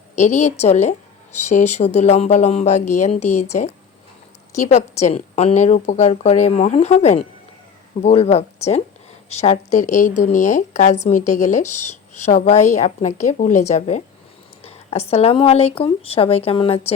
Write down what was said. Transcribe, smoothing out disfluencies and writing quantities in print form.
এড়িয়ে চলে, সে শুধু লম্বা লম্বা জ্ঞান দিয়ে যায়। কি ভাবছেন, অন্যের উপকার করে মহান হবেন? ভুল ভাবছেন। স্বার্থের এই দুনিয়ায় কাজ মিটে গেলে সবাই আপনাকে ভুলে যাবে। আসসালামু আলাইকুম, সবাই কেমন আছেন?